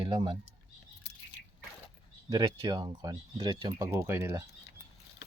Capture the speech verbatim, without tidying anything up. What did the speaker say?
Laman. Diretso ang kon, diretso ang paghukay nila.